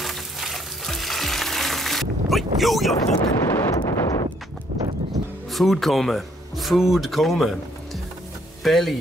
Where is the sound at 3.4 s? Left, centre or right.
Left.